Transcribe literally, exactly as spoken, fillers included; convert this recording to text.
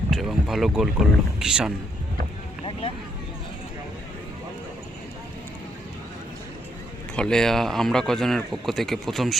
এবং ভালো গোল করলো কিষান। ফলে আমরা কজনের পক্ষ থেকে প্রথম।